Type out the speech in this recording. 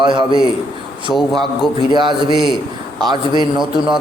হবে, সৌভাগ্য ফিরে আসবে, আসবে নতুন।